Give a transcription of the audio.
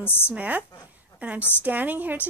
Smith, and I'm standing here